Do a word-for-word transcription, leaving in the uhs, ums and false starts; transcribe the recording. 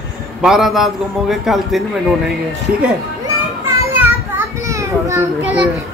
बारह दांत गुम हो गए, कल दिन में ढूंढेंगे, ठीक है? नहीं, पहले आप अपने।